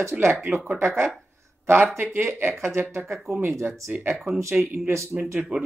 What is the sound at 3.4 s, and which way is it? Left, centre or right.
Speech, right.